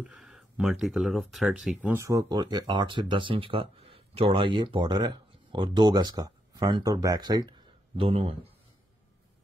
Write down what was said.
Multi colour of thread sequence work और 8 से 10 inch का चौड़ा ये बॉर्डर है और 2 गज का फ्रंट और बैक साइड दोनों है।